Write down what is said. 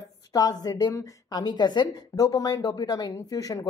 Ceftazidime, amikacin, dopamine, dobutamine infusion.